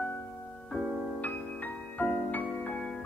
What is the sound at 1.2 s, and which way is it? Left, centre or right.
Music, left.